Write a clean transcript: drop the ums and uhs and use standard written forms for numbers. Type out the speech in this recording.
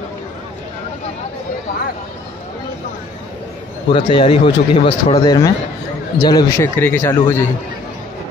पूरा तैयारी हो चुकी है, बस थोड़ा देर में जल अभिषेक करे के चालू हो जाही।